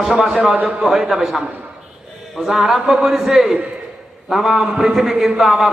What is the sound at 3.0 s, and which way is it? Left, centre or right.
A man's voice, centre.